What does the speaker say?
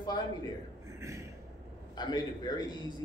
Find me there. I made it very easy.